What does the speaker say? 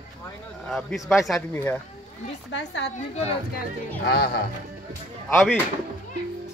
20-22 आदमी है। 20-22 आदमी को रोजगार दिए। हाँ, अभी।